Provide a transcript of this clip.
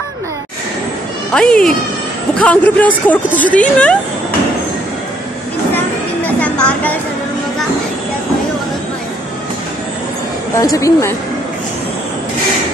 Mı? Ay, bu kanguru biraz korkutucu değil mi? Bilsem mi bilmesem mi arkadaşlar, yorumlarda yazmayı unutmayın. Bence binme.